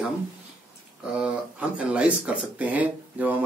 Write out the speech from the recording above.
हम एनालाइज कर सकते हैं जब हम।